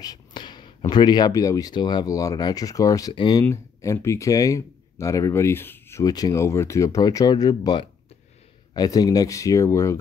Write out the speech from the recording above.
I'm pretty happy that we still have a lot of nitrous cars in NPK. Not everybody's switching over to a ProCharger, but I think next year we're